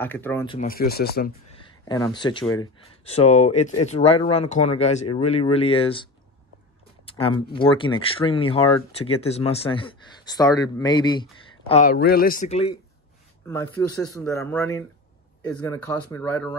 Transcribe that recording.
I could throw into my fuel system and I'm situated. So it's right around the corner, guys. It really, really is. I'm working extremely hard to get this Mustang started. Maybe realistically, my fuel system that I'm running is going to cost me right around